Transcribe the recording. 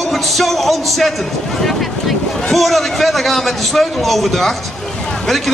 Hoop het zo ontzettend. Voordat ik verder ga met de sleuteloverdracht, wil ik je